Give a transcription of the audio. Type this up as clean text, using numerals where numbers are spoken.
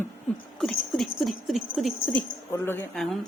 কুদি, কুদি, কুদি, কুদি, কুদি, কুদি। ওর লগে এখন।